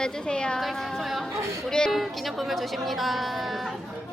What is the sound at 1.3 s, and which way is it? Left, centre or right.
Speech, right.